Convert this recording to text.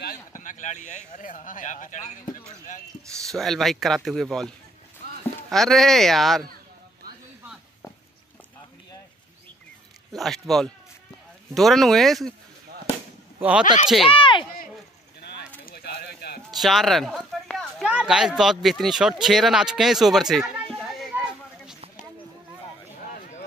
सोहेल भाई कराते हुए बॉल। अरे यार, last ball, 2 run हुए, बहुत अच्छे, 4 रन गाइस, बहुत बेहतरीन शॉट। 6 रन आ चुके हैं इस ओवर से।